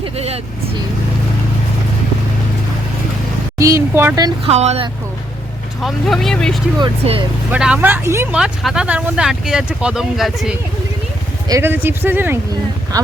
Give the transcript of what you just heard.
খেতে যাচ্ছি। কি ইম্পর্টেন্ট খাওয়া দেখো, ঝমঝমিয়ে বৃষ্টি পড়ছে, বাট আমরা ই মা ছাতা তার মধ্যে আটকে যাচ্ছে কদম গাছে। এর কাছে চিপস আছে নাকি?